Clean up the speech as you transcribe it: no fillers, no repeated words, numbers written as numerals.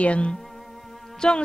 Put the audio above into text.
众。